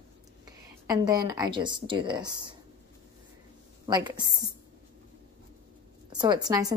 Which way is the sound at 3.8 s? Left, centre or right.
Centre.